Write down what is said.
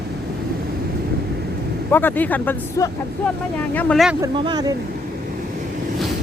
ปกติขันเพิ่นสวนขันส่วนมาย่างยามมื้อแลงเพิ่นมามาเด้นี่